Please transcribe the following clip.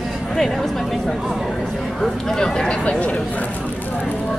Hey, that was my favorite. I know, they taste like Cheetos.